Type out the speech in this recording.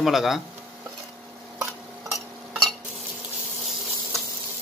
மிளகா.